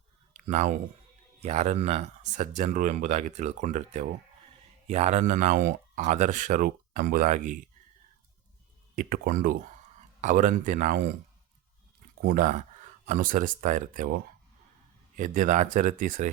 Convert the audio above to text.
ನಾವು ಯಾರನ್ನು ಸಜ್ಜನರು ಎಂಬುದಾಗಿ ತಿಳ್ಕೊಂಡಿರ್ತೇವೋ, ಯಾರನ್ನು ನಾವು ಆದರ್ಶರು ಎಂಬುದಾಗಿ ಇಟ್ಟುಕೊಂಡು ಅವರಂತೆ ನಾವು ಕೂಡ ಅನುಸರಿಸ್ತಾ ಇರ್ತೇವೋ, ಯದ್ಯದಾಚರತಿ.